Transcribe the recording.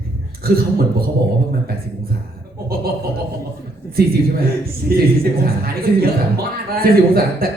คือเขาเหมือนเขาบอกว่าประมาณ 80 องศา 40 ใช่ไหม 40 องศานี่ก็เยอะมากแล้ว 40 องศาแต่